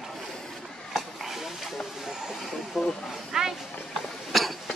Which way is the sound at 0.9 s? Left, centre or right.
Centre.